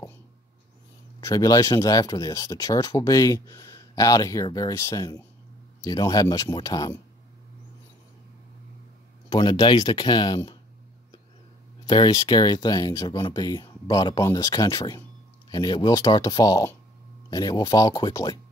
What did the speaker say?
Tribulations after this. The church will be out of here very soon. You don't have much more time. For in the days to come, very scary things are going to be brought upon this country. And it will start to fall. And it will fall quickly.